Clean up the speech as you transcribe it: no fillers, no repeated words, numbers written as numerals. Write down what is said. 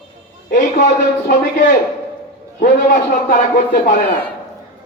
এই কয়জন শ্রমিকের পুনর্বাসন তারা করতে পারে না।